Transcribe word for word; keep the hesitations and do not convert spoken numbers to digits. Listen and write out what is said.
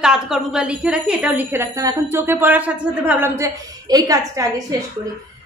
কাজকর্মগুলো লিখে রাখি, এটাও লিখে রাখতাম। এখন চোখে পড়ার সাথে সাথে ভাবলাম যে এই কাজটা আগে শেষ করি।